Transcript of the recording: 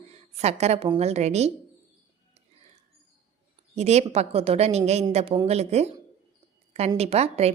சர்க்கரை பொங்கல் ரெடி. இதே பக்குவத்தோடு நீங்கள் இந்த பொங்கலுக்கு கண்டிப்பாக ட்ரை.